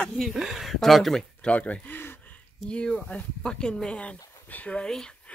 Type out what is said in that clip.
Talk to me. Talk to me. You are a fucking man. You ready?